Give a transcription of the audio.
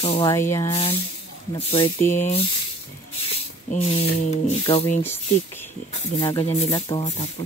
Kawayan na pwedeng gawing stick. Ginaganyan nila to. Tapos